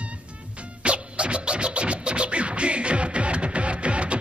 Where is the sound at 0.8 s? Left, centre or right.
Right.